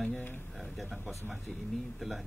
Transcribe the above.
Jawatankuasa masjid ini telah.